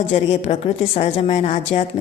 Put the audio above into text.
జరిగే ప్రకృతి సహజమైన ఆధ్యాత్మిక.